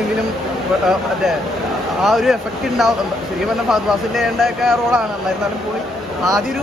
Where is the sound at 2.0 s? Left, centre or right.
Centre.